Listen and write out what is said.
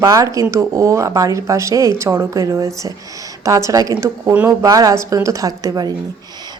কিন্তু ও বাড়ির পাশে এই চড়কে রয়েছে, তাছাড়া কিন্তু কোনো বার আজ পর্যন্ত থাকতে পারিনি।